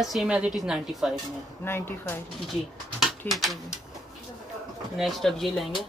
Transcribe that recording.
Same as it is 95 में। 95 जी। ठीक है जी। नेक्स्ट अब ये लेंगे।